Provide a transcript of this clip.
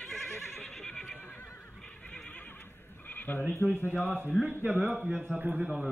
Voilà, l'écurie Sagara, c'est Luc Gaber qui vient de s'imposer dans le